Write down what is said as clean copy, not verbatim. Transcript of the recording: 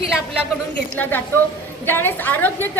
आपल्याकडून घेतला जातो. ज्यावेळेस आरोग्य.